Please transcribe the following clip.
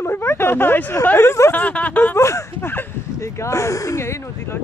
Läuft weiter, ne? Ich weiß. Egal, das kriegen ja eh nur die Leute.